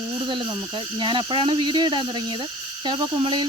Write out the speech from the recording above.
കൂടുതൽ നമുക്ക്, ഞാൻ അപ്പോഴാണ് വീഡിയോ ഇടാൻ തുടങ്ങിയത്. ചിലപ്പോൾ കുമളിയിൽ.